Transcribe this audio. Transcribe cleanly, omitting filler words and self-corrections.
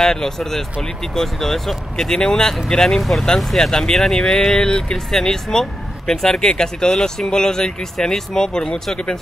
Los órdenes políticos y todo eso, que tiene una gran importancia también a nivel cristianismo. Pensar que casi todos los símbolos del cristianismo, por mucho que pensemos